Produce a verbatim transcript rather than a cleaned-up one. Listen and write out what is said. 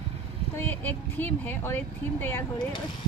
तो ये एक थीम है और एक थीम तैयार हो रही है।